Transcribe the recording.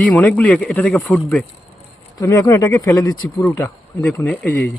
ডিম অনেকগুলি এটা থেকে ফুটবে। তো আমি এখন এটাকে ফেলে দিচ্ছি পুরোটা। দেখুন, এই যে।